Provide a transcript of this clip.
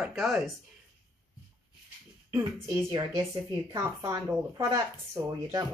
It goes. It's easier, I guess, if you can't find all the products or you don't